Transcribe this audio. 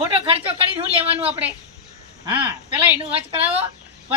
ખોટો ખર્ચો કરીને શું લેવાનું આપણે? હા, પેલા એનું વચ કરાવો.